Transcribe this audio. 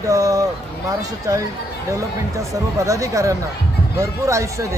Maharashtra child डेव्हलपमेंटच्या सर्व पदाधिकाऱ्यांना भरपूर आयुष्य दे.